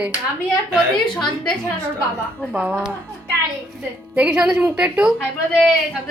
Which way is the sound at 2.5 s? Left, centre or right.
Centre.